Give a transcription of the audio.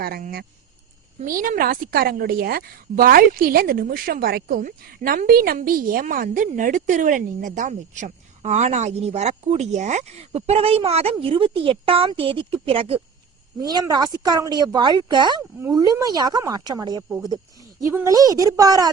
மீனம் ராசிக்காரங்களுடைய வாழ்க்கையில இந்த நிமிஷம் வரைக்கும் நம்பி நம்பி ஏமாந்து நடுத்தெருவில் நின்னதான் மிச்சம். ஆனா இனி வரக்கூடிய பிப்ரவரி மாதம் 28ஆம் தேதிக்கு பிறகு மீனம் ராசிக்காரங்களுடைய வாழ்க்கை முழுமையாக மாற்றம் அடைய போகுது. இவங்களே எதிர்பாராத.